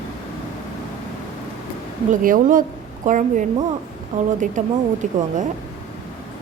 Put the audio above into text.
உங்களுக்கு எவ்வளோ குழம்பு வேணுமோ அவ்வளோ திட்டமாக ஊற்றிக்கோங்க.